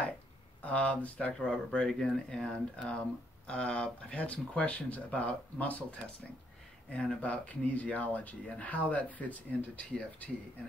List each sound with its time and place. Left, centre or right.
0.6 s speech: left
7.2 s speech: left